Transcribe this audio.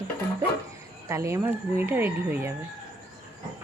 ফুটবে, তাহলে আমার ঘুগনিটা রেডি হয়ে যাবে।